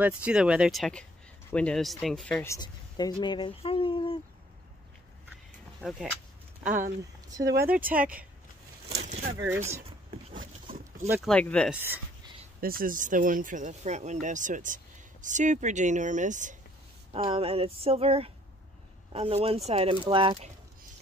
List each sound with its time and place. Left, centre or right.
0.0 s speech: centre; by 4.2 s left
5.8 s speech: centre
6.6 s speech: right
7.2 s speech: centre
8.8 s a sound: right
9.5 s speech: centre
9.8 s a sound: right
11.1 s speech: centre
12.5 s speech: right